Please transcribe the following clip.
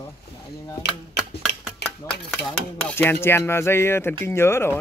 Chèn chèn vào dây thần kinh nhớ rồi.